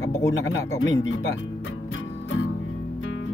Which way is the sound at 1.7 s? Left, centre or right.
Left.